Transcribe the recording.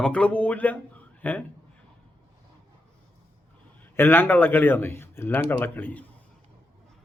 മക്കൾ പോവില്ല. എല്ലാം കള്ളക്കളിയാന്നേ, എല്ലാം കള്ളക്കളി.